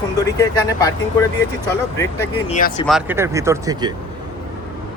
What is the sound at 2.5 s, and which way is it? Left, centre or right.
Speech, left.